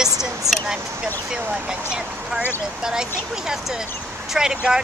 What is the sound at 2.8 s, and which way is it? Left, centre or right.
Speech, centre.